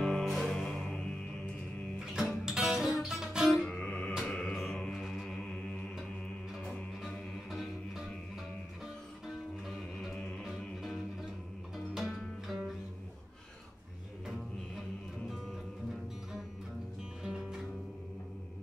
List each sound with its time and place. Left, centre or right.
0.0 s music: centre
2.1 s music: centre
3.6 s music: centre
4.2 s music: centre
10.1 s music: centre
17.2 s music: centre